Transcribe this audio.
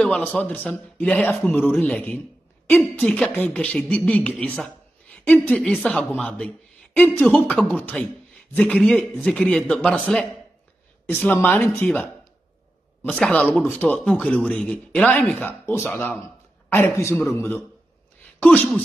Waa lasoo dirsan, Ilaahay afku maroorin, laakiin intii ka qayb gashay dhiigga Ciise, intii Ciisaha gumaaday, intii hubka gurtay, Zakariye Barasle isla maalintiiba maskaxdaa lagu dhufto, uu kala wareegay. Ilaa iminka uu socdaa, carabkiisu ma rogmado, kuush buu.